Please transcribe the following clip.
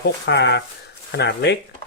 พกพาขนาดเล็ก